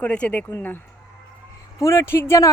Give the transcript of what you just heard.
করেছে দেখুন না, পুরো ঠিক যেন।